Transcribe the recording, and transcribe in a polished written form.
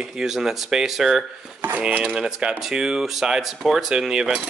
Using that spacer, and then it's got two side supports in the event